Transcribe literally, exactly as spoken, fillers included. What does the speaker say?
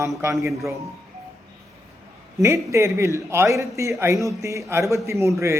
நாம் காண்கின்றோம். நீட் தேர்வில் ஆயிரத்தி ஐநூற்றி அறுபத்தி மூன்று.